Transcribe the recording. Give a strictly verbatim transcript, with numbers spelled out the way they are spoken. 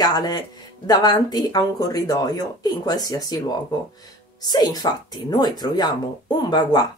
Davanti a un corridoio, in qualsiasi luogo. Se infatti noi troviamo un bagua